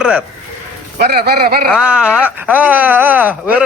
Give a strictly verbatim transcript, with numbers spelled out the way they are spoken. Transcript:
வர்ற வர்ற வர்ற. ஆ ஆ ஆ, வேற.